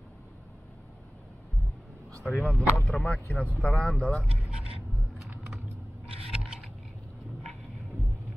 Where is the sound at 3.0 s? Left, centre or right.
Centre.